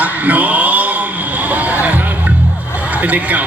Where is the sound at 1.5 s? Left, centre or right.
Right.